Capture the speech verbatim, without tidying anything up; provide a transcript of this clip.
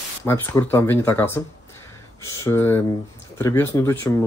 Mai pe scurt, am venit acasă și trebuie să ne ducem.